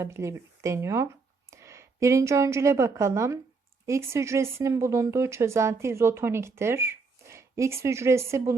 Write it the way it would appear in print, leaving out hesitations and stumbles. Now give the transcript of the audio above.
Deniyor. Birinci öncüle bakalım. X hücresinin bulunduğu çözelti izotoniktir. X hücresi